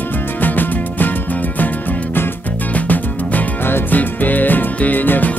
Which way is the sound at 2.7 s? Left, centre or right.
Left.